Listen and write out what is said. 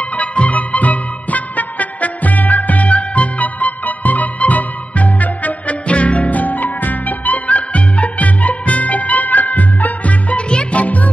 (no speech)